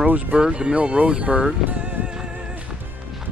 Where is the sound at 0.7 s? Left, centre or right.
Right.